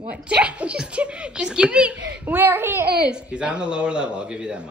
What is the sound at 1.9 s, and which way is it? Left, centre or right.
Speech, right.